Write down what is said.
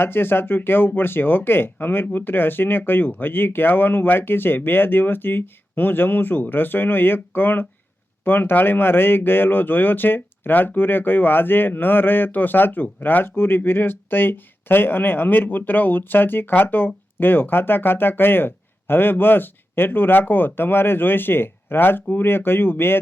સાચે સાચું કહેવું પડશે, હોં કે? અમીરપુત્રે હસીને કહ્યું, હજી કહેવાનું બાકી છે. 2 દિવસથી હું જમું છું. રસોઈનો એક કણ પણ થાળીમાં રહી ગયેલો જોયો છે? રાજકુંવરે કહ્યું, આજે ન રહે તો સાચું. રાજકુંવરી પીરસતી થઈ અને અમીરપુત્ર ઉત્સાહથી ખાતો ગયો. ખાતાં ખાતાં કહે, હવે બસ એટલું રાખો, તમારે જોઈશે. રાજકુંવરે કહ્યું, બે.